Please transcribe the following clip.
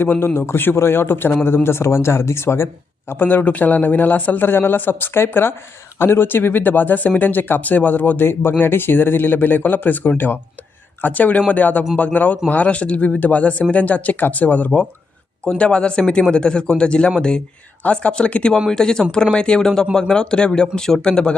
बंधूंनो, कृषीपुरा या यूट्यूब चॅनलमध्ये तुमच्या सर्वांचे हार्दिक स्वागत. आपण जर यूट्यूब चॅनल नवीन आला असाल तर चॅनलला सबस्क्राईब करा आणि रोजचे विविध बाजार समित्यांचे कापसे बाजारभाव बघण्यासाठी शेजारी दिलेल्या बेल आयकॉनला प्रेस करून ठेवा. आजच्या व्हिडिओमध्ये आज आपण बघणार आहोत महाराष्ट्रातील विविध बाजार समित्यांचे आजचे कापसे बाजारभाव, कोणत्या बाजार समितीमध्ये तसेच कोणत्या जिल्ह्यामध्ये आज कापसाला किती भाव मिळतो याची संपूर्ण माहिती या व्हिडिओमध्ये आपण बघणार आहोत. तर या व्हिडिओ आपण शेवटपर्यंत बघा.